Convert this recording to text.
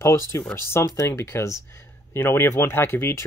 Supposed to or something, because, you know, when you have one pack of each,